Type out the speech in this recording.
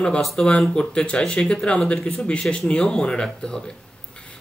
বাস্তবায়ন করতে চাই, সেক্ষেত্রে আমাদের কিছু বিশেষ নিয়ম মনে রাখতে হবে।